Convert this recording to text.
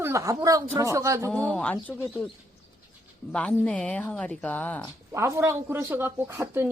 와보라고 그러셔가지고 안쪽에도 많네, 항아리가. 와보라고 그러셔갖고 갔더니.